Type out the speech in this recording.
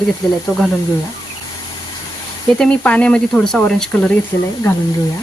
घेतलेला आहे तो घालून घेऊया. येथे मी पाण्यामध्ये थोडासा ऑरेंज कलर घेतलेला आहे, घालून घेऊया.